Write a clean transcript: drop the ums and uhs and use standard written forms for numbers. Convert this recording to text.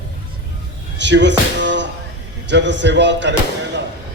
शिवसेना जनसेवा कार्यालयाला.